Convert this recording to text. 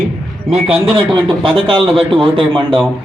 మీకు అందినటువంటి పథకాలను బట్టి ఓటేయమండం.